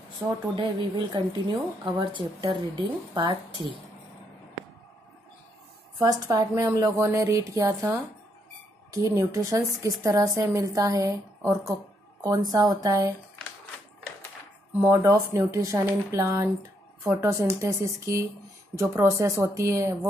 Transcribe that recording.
So today we will continue our chapter reading part 3. First part में हम लोगों ने रीड किया था कि न्यूट्रिशंस किस तरह से मिलता है और कौन सा होता है, mode of nutrition in plant, photosynthesis की जो प्रोसेस होती है वो।